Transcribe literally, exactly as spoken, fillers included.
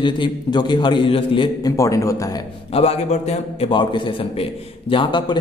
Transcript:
थी जो कि हर यूजर्स के लिए इंपॉर्टेंट होता है। अब आगे बढ़ते हैं अबाउट के सेशन पे, जहाँ पर आपको।